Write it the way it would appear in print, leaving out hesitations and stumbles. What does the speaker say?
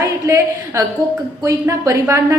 એટલે કોઈકના પરિવારના.